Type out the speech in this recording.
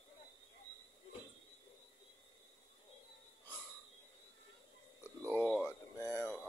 Good Lord, man.